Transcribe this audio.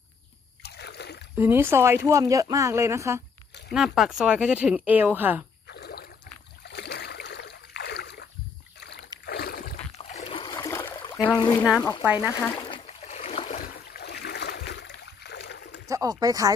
ทีนี้ซอยท่วมเยอะมากเลยนะคะ หน้าปากซอยก็จะถึงเอวค่ะ กำลังลุยน้ำออกไปนะคะ จะออกไปขาย